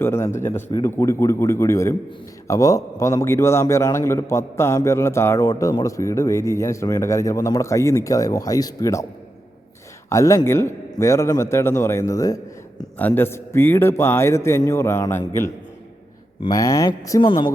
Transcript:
വരുന്നതനുസരിച്ച് അതിന്റെ സ്പീഡ് കൂടി കൂടി കൂടി കൂടി വരും. അപ്പോൾ നമുക്ക് 20 ആമ്പിയർ ആണെങ്കിൽ ഒരു 10 ആമ്പിയറിന് താഴോട്ട് നമ്മുടെ സ്പീഡ് വേരി ചെയ്യാൻ ശ്രമിക്കേണ്ട കാര്യം ചിലപ്പോൾ നമ്മുടെ കൈ നിൽക്കാതെ ഹൈ സ്പീഡാവും. അല്ലെങ്കിൽ വേറൊരു മെത്തേഡെന്ന് പറയുന്നത് അതിന്റെ സ്പീഡ് ഇപ്പോൾ 1500 ആണെങ്കിൽ മാക്സിമം നമുക്ക്.